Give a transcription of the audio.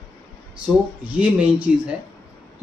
सो ये मेन चीज़ है।